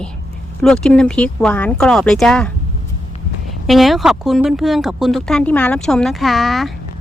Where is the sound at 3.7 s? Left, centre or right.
Centre.